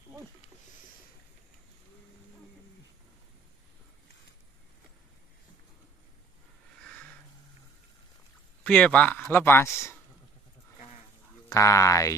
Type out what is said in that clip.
Piye, Pak? Lepas. Kayu.